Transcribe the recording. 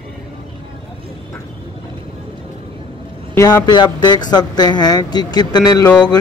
यहाँ पे आप देख सकते हैं कि कितने लोग।